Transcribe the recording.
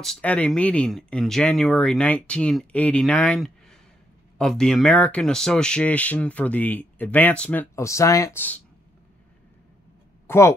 At a meeting in January 1989 of the American Association for the Advancement of Science, quote,